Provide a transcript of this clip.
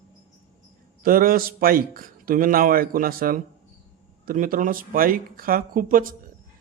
तर स्पाईक तुम्ही नाव ऐकून असाल. तर मित्रांनो, स्पाईक हा खूपच